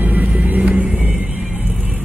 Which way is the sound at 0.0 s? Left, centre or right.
Right.